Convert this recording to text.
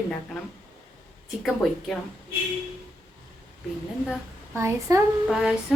ഉണ്ടാക്കണം, ചിക്കൻ പൊരിക്കണം, പിന്നെന്താ? പായസം. പായസം.